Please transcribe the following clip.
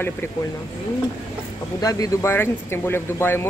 Прикольно. Абу-Даби и Дубай разница, тем более в Дубае.